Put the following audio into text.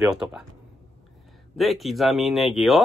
量とか。で、刻みネギを。